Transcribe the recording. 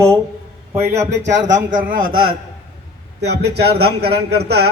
भाऊ पहिले आपले चार धाम करणार होतात, ते आपले चार धाम करांकरता.